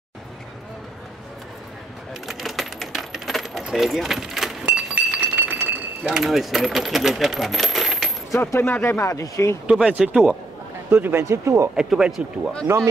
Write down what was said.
La sedia. Hanno messo le bottiglie già qua. Sotto i matematici, tu pensi il tuo, tu ti pensi il tuo e tu pensi il tuo. Non mi